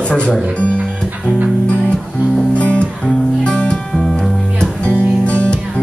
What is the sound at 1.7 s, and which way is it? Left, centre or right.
Music, left.